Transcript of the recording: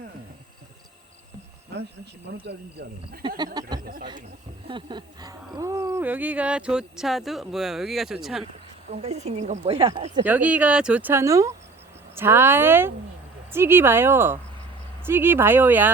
난 한 10만 원짜리인 줄 알았는데. 오, 여기가 조차도 뭐야? 여기가 조찬. 똥같이 생긴 건 뭐야? 여기가 조찬우 잘 찌기 봐요. 찌기 봐요야.